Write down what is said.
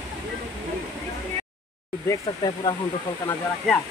देख सकते हैं पूरा हुंड्रू फॉल का नजारा क्या।